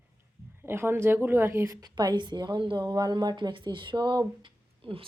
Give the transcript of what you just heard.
এখন যেগুলো আর কি পাইছি, এখন তো ওয়ালমার্ট, ম্যাক্সি সব।